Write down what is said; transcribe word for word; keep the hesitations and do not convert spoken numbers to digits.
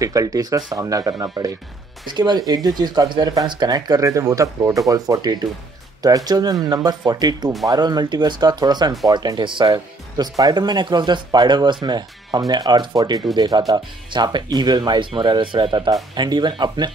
Difficulties का सामना करना पड़े। इसके बाद एक जो चीज़ काफ़ी सारे फैंस कनेक्ट कर रहे थे वो था प्रोटोकॉल बयालीस। तो एक्चुअल में नंबर बयालीस मार्वल मल्टीवर्स का थोड़ा सा इंपॉर्टेंट हिस्सा है। तो Spiderman across the Spider-Verse में हमने अर्थ बयालीस देखा था, जहाँ पे ईविल माइल्स मोरालेस रहता था एंड इवन अपने।